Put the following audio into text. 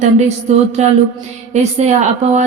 తండ్రి, స్తోత్రాలు యేసయ్య. అపవాది.